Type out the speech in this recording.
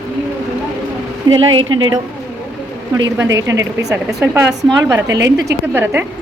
ಇದೆಲ್ಲ 800 ನೋಡಿ. ಇದು ಬಂದು ₹800 ಆಗುತ್ತೆ. ಸ್ವಲ್ಪ ಸ್ಮಾಲ್ ಬರುತ್ತೆ, ಲೆಂತ್ ಚಿಕ್ಕದು ಬರುತ್ತೆ.